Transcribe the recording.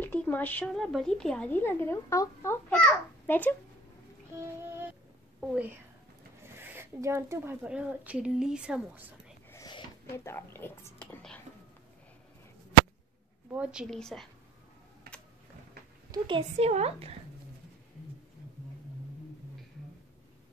ठीक, माशाअल्लाह बड़ी प्यारी लग रहे हो। आओ आओ बैठो बैठो। ओए जानते हो भाई, बड़ा चिल्ली सा मौसम है। मैं एक सेकंड, बहुत चिल्ली सा है। तो कैसे हो आप?